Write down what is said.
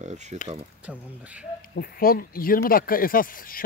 Her şey tamam. Tamamdır. Bu son 20 dakika esas.